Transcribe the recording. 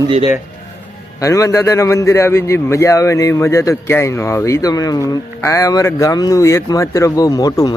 મંદિરે, હનુમાન દાદાના મંદિરે આવીને જે મજા આવે ને એવી મજા તો ક્યાંય ન આવે. એ તો મને આ અમારા ગામનું એકમાત્ર બહુ મોટું.